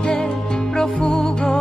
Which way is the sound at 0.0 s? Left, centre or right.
Centre.